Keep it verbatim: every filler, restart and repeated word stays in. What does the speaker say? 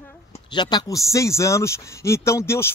Já tá com seis anos, então Deus